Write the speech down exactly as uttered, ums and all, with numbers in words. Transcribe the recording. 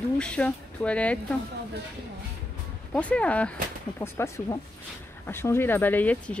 Douche, toilette. Pensez à, on pense pas souvent, à changer la balayette si